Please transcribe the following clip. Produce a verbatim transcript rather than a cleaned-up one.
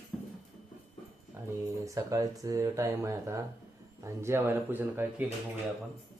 आणि सकाळचं टाईम आहे आता आणि जेवायला पूजन काय केलं बघूया आपण.